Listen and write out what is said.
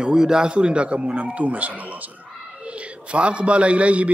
Huyu Daathuri ndo akamwona Mtume sallallahu alaihi wasallam, fa aqbala ilayhi.